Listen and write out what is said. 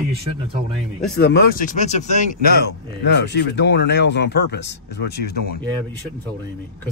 You shouldn't have told Amy. This is the most expensive thing. No, no, she was doing her nails on purpose is what she was doing. Yeah, but you shouldn't have told Amy.